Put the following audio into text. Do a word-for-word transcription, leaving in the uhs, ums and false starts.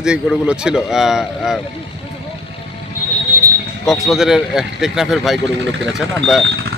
যে গরুগুলো ছিল, কক্সবাজারের টেকনাফের ভাই গরুগুলো কিনেছেন। আমরা।